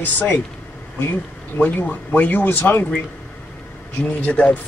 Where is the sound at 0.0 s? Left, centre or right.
Left.